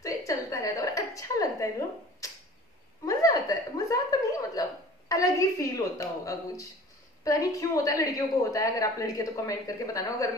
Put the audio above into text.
तो ये चलता रहता है और अच्छा लगता है, नो मजा आता है, मजा आता नहीं मतलब अलग ही फील होता होगा कुछ, पता नहीं क्यों होता है, लड़कियों को होता है। अगर आप लड़के तो कमेंट करके बताना, अगर।